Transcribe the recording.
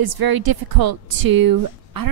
It's very difficult to, I don't